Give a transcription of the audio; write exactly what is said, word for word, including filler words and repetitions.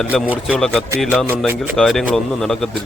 നല്ല മൂർച്ചയുള്ള കത്തിയില്ലാന്നുണ്ടെങ്കിൽ കാര്യങ്ങളൊന്നും നടക്കത്തില്ല.